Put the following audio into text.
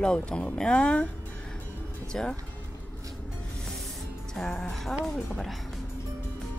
올라올 정도면, 그죠? 자, 아우, 이거 봐라.